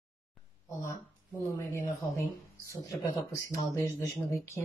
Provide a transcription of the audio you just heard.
Olá, meu nome é Diana Rolim, sou terapeuta ocupacional desde 2015.